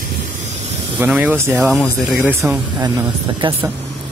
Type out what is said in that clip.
Pues bueno amigos, ya vamos de regreso a nuestra casa.